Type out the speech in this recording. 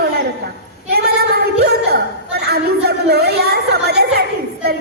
होणार होता हे मला माहिती होतं, पण आम्ही जगलो या समाजासाठीच. तर.